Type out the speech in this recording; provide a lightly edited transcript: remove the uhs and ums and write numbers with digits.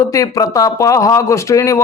ಮಾರುತಿ ಪ್ರತಾಪ ಹಾಗೂ ಶ್ರೀನಿವಾಸ.